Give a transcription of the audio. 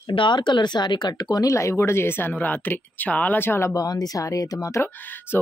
Dark colour sari కట్టుకొని live కూడా చేశాను రాత్రి. చాలా చాలా బాగుంది శారీ అయితే మాత్రం. సో.